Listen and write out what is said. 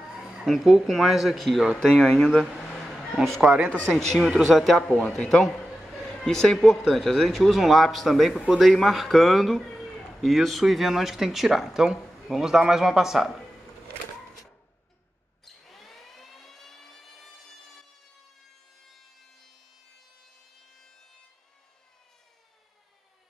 Um pouco mais aqui, ó, tenho ainda uns 40 centímetros até a ponta. Então, isso é importante. Às vezes a gente usa um lápis também para poder ir marcando isso e vendo onde que tem que tirar. Então, vamos dar mais uma passada.